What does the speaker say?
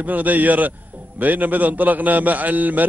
بن غدير. بينما إذا انطلقنا مع المركز.